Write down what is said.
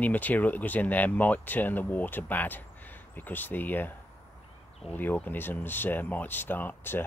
Any material that goes in there might turn the water bad, because all the organisms might start